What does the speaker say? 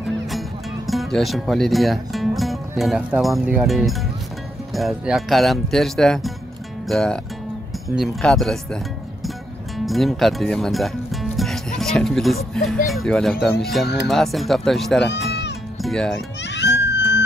جای شم خالی دیگه. این آفتاب هم دیگه از یک قدم تیر شده، ده نیم قد رسیده، نیم قد دیگه منده. چند بلیس دیگه آفتاب میشه. مو هستیم تا آفتاب بیشتره دیگه.